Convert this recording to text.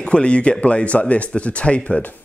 Equally, you get blades like this that are tapered.